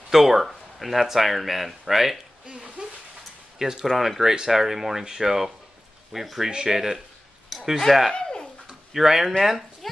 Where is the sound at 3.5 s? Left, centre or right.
Centre.